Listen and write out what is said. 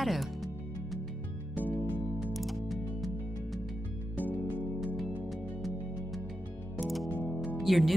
Your new